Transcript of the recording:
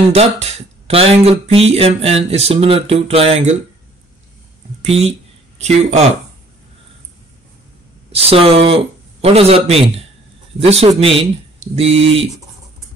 That triangle PMN is similar to triangle PQR. So what does that mean? This would mean the